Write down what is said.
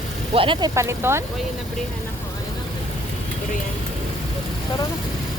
Wa na tay paliton? Way nabrihan ako ano? Durian. Tara na.